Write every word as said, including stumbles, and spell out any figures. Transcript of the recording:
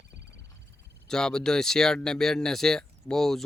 જો આ બધો શેડ ને બેડ ને છે બહુ.